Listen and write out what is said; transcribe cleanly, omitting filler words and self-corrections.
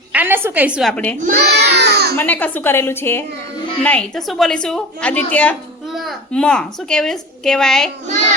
આને શું કહીશું આપણે? મને કશું કરેલું છે નહીં, તો શું બોલીશું, આદિત્ય? મ. શું કહેવાય?